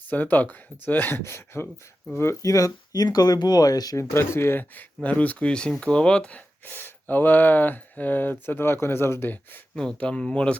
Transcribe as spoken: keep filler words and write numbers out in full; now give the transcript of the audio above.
Це не так. Це в- іно- інколи буває, що він працює нагрузкою сім кіловат, але е, це далеко не завжди. Ну, там можна.